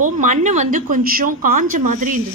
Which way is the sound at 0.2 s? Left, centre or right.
Right.